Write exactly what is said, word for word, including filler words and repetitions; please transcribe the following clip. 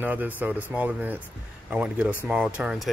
Others. So the small events, I want to get a small turntable.